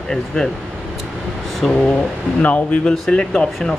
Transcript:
as well. So now we will select the option of